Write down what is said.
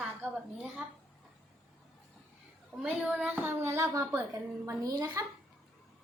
ตาก็แบบนี้นะครับ ผมไม่รู้นะครับงั้นเรามาเปิดกันวันนี้นะครับ